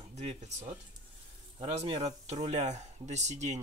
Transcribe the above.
2500. Размер от руля до сиденья.